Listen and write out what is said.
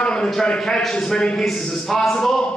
I'm going to try to catch as many pieces as possible.